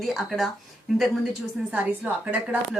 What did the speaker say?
అక్కడ ఇంతకు ముందు చూసిన సారీస్ లో అక్కడక్కడ.